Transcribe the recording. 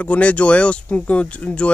गुने जो है उस जो।